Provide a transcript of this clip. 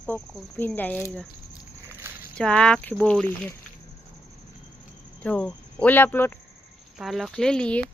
કોક કોક ભીંડા આવ્યા. જો આ આખી બોવડી છે. જો ઓલા પ્લોટ પાલક લઈ લઈએ.